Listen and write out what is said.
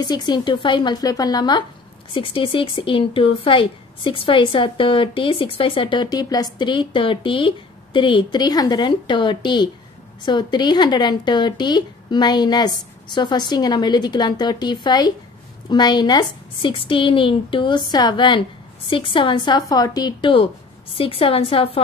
6 into 5 multiply பண்ணலாமா? 66 into 5, 6 5 are 30, 6 5 are 30 plus 3 33, 330. So 330 minus, so first இங்க நம்ம எழுதிக்கலாம் 35 minus 16 into 7, 6 7 are 42, 6 7 are.